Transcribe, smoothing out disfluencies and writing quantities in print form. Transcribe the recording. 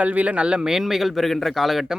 கல்வியில் நல்ல மேன்மைகள் பெறுகின்ற காலகட்டம்.